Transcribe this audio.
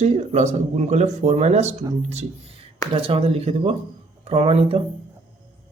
3 লসাগু গুণ করলে 4 minus 2 root 3। এটা হচ্ছে আমাদের লিখে দেবো প্রমাণিত।